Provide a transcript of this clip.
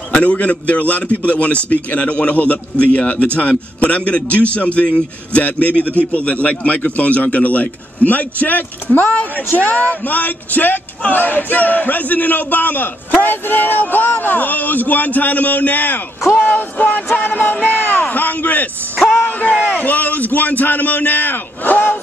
I know there are a lot of people that want to speak, and I don't want to hold up the time, but I'm going to do something that maybe the people that like microphones aren't going to like. Mic check! Mic check! Mic check! Mic check! President Obama! President Obama! Close Guantanamo now! Close Guantanamo now! Congress! Congress! Close Guantanamo now! Close